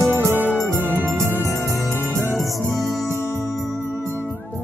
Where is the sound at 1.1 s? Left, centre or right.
Right.